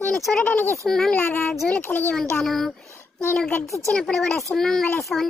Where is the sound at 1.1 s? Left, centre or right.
Left.